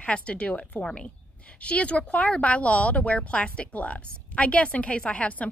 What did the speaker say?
has to do it for me. She is required by law to wear plastic gloves, I guess in case I have some